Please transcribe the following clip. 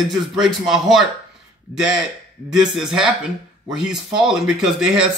It just breaks my heart that this has happened where he's falling because they had